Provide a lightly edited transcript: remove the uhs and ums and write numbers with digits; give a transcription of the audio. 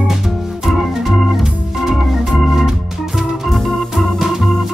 (no speech)